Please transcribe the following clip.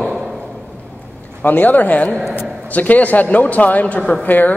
On the other hand, Zacchaeus had no time to prepare.